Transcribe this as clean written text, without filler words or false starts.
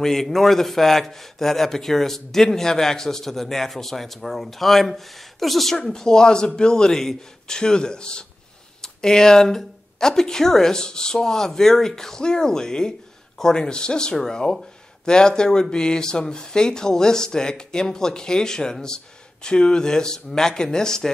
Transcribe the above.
We ignore the fact that Epicurus didn't have access to the natural science of our own time. There's a certain plausibility to this. And Epicurus saw very clearly, according to Cicero, that there would be some fatalistic implications to this mechanistic